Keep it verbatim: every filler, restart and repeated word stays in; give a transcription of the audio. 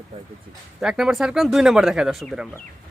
তো এক নম্বর স্যার করেন, দুই নম্বর দেখায় দর্শকদের আমরা।